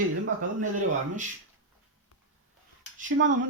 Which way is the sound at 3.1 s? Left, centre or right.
Right.